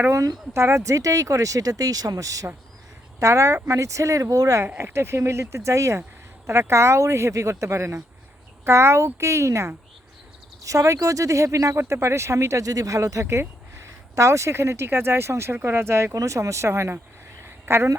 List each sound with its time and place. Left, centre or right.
0.1 s speech: right
3.2 s speech: right
4.9 s speech: right
10.6 s speech: right
12.0 s speech: right
14.2 s speech: right
16.1 s speech: right
17.4 s a sound: right